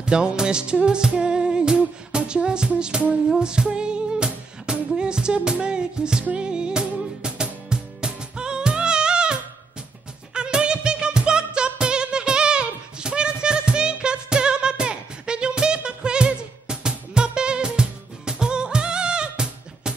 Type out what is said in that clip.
Don't wish to scare you, I just wish for your scream. I wish to make you scream. Oh, I know you think I'm fucked up in the head. Just wait until the scene cuts to my bed. Then you'll meet my crazy, my baby. Oh,